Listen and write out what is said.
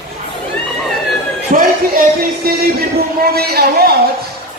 2018 City People Movie Award.